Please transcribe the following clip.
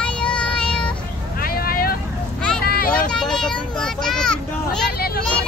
आयो आयो।